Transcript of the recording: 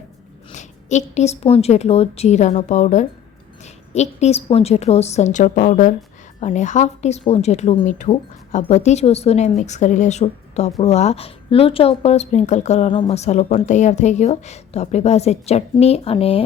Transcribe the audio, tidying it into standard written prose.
1 teaspoon જેટલો જીરાનો powder, 1 teaspoon જેટલો સંચળ powder અને હાફ ટીસ્પૂન જેટલું મીઠું. આ બધી જ વસ્તુને મિક્સ કરી લેશું તો આપણું આ લોચા ઉપર સ્પ્રિંકલ કરવાનો મસાલો પણ તૈયાર થઈ ગયો. તો આપણી પાસે ચટણી અને